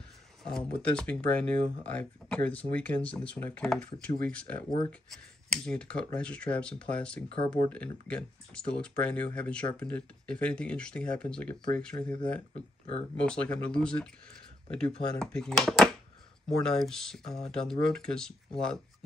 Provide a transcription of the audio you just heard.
With this being brand new, I've carried this on weekends, and this one I've carried for 2 weeks at work, using it to cut ratchet straps and plastic and cardboard, and again, still looks brand new, haven't sharpened it. If anything interesting happens, like it breaks or anything like that, or most likely I'm going to lose it, but I do plan on picking up more knives down the road, because a lot